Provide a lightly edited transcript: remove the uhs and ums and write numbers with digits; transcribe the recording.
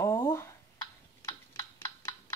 O.